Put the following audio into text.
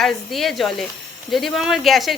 দিয়ে জলে। যদি বা আমার গ্যাসের।